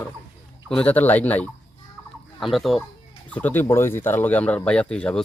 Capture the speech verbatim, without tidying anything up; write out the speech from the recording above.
কোনো জাতের লাইক নাই। আমরা তো ছোটতেই বড় হয়েছি, তার লগে আমরা বাইয়াতে হিসাবেও।